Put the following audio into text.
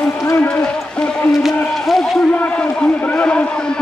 Schijndel wordt inderdaad ook de jaarkampioen Brabants.